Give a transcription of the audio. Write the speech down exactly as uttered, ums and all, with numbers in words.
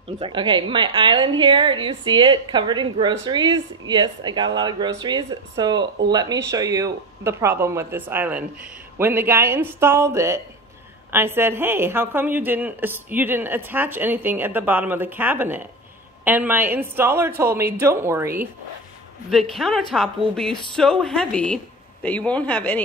One second. Okay, my island here, do you see it? Covered in groceries? Yes, I got a lot of groceries. So let me show you the problem with this island. When the guy installed it, I said, hey, how come you didn't, you didn't attach anything at the bottom of the cabinet? And my installer told me, don't worry, the countertop will be so heavy that you won't have any